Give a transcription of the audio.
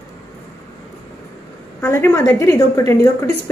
అలాగే మా దగ్గర ఇదొకటి అండి, ఇదొకటి.